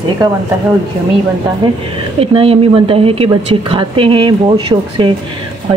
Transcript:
का बनता है और यमी बनता है, इतना यमी बनता है कि बच्चे खाते हैं बहुत शौक़ से। और।